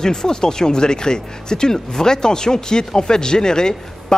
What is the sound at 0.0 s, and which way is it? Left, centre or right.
Speech, left.